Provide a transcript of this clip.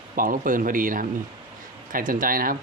ปลอกลูกปืนพอดีนะครับนี่ ใครสนใจนะครับ